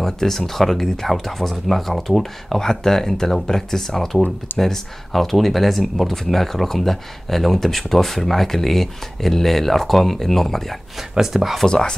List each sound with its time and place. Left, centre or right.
0.0 s speech: centre
11.0 s speech: centre
11.6 s speech: centre